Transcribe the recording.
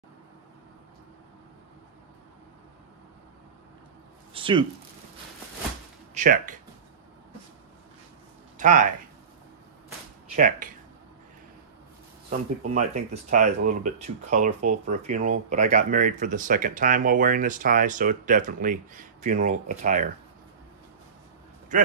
Suit. Check. Tie. Check. Some people might think this tie is a little bit too colorful for a funeral, but I got married for the second time while wearing this tie, so it's definitely funeral attire. Dress.